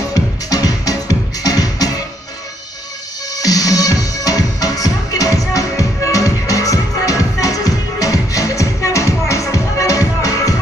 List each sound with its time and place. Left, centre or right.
0.1 s music: left
3.3 s music: left